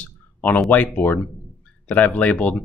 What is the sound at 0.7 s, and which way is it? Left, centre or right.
Speech, centre.